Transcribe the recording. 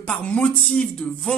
Par motif de